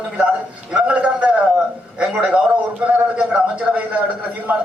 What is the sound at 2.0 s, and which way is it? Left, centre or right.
A man's voice, centre.